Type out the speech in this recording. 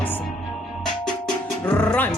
Rhyme.